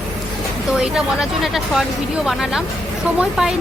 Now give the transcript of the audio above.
তো এটা বলার জন্য একটা শর্ট ভিডিও বানালাম, সময় পাইনি।